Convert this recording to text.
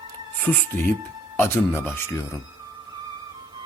Sus deyip adınla başlıyorum.